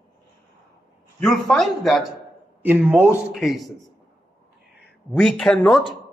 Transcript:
You'll find that in most cases, we cannot